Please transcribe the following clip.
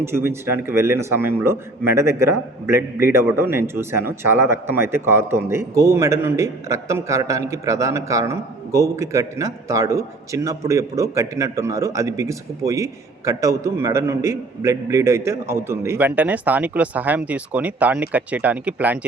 చూపించడానికి వెళ్ళిన సమయంలో మెడ దగ్గర బ్లడ్ బ్లీడ్ అవ్వడం నేను చూశాను. చాలా రక్తం అయితే కారుతుంది. గోవు మెడ నుండి రక్తం కారటానికి ప్రధాన కారణం గోవుకి కట్టిన తాడు. చిన్నప్పుడు ఎప్పుడో కట్టినట్టున్నారు. అది బిగుసుకుపోయి కట్ అవుతూ మెడ నుండి బ్లడ్ బ్లీడ్ అయితే అవుతుంది. వెంటనే స్థానికుల సహాయం తీసుకొని తాడిని కట్ చేయడానికి ప్లాన్.